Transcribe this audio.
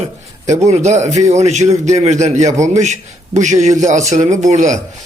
Bunu da fi 12'lik demirden yapılmış. Bu şekilde açılımı burada.